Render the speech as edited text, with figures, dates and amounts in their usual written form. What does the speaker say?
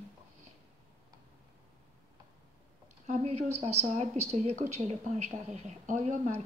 همین روز و ساعت 21:45. آیا.